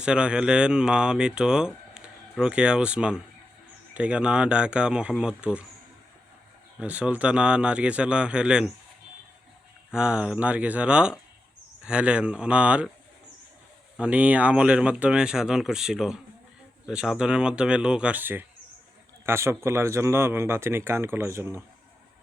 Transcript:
এছাড়া হেলেন মা মৃত রোকেয়া উসমান, ঠিকানা ঢাকা মোহাম্মদপুর। সুলতানা নার্গিসালা হেলেন, হ্যাঁ নার্গিসারা হেলেন, ওনার উনি আমলের মাধ্যমে সাধন করছিল। তো সাধনের মাধ্যমে লোক আসছে কাশব খোলার জন্য এবং বাতিনি কান খোলার জন্য।